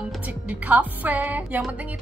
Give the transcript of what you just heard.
Cantik di cafe. Yang penting.